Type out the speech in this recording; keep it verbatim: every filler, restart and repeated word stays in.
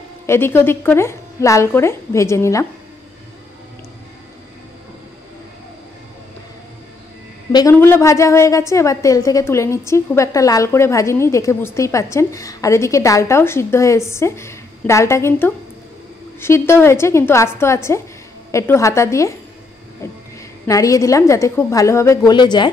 এদিক ওদিক করে লাল করে ভেজে নিলাম। বেগুনগুলো ভাজা হয়ে গেছে, এবার তেল থেকে তুলে নিচ্ছি। খুব একটা লাল করে ভাজিনি, দেখে বুঝতেই পাচ্ছেন। আর এদিকে ডালটাও সিদ্ধ হয়ে এসছে। ডালটা কিন্তু সিদ্ধ হয়েছে কিন্তু আস্ত আছে। একটু হাতা দিয়ে নাড়িয়ে দিলাম যাতে খুব ভালোভাবে গলে যায়।